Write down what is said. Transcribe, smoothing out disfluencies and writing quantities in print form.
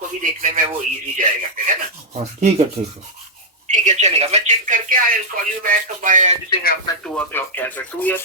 को भी देखने में वो इजी जाएगा फिर, है ना? हाँ, ठीक है, ठीक है। ठीक है, चलेगा। मैं चेक करके I will call you back by जैसे अपना 2 o'clock के आसपास, 2 या।